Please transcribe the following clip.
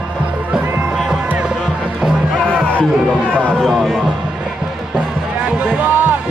Fielded on the 5-yard line.